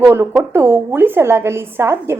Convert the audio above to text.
ಕೊಟ್ಟು ಉಳಿಸಲಾಗಲಿ ಸಾಧ್ಯ.